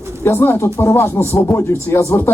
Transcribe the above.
Я знаю, тут переважно свободівці. Я звертаю.